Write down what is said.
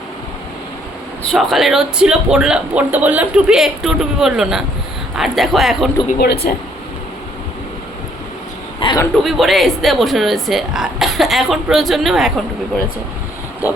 সকালে রোদ ছিল, পড়তে বললাম টুপি, একটু টুপি পরলো না। আর দেখো এখন টুপি পরেছে, এখন টুপি পরে এসিতে বসে রয়েছে। আর এখন প্রয়োজন নেই, এখন টুপি পরেছে। তো।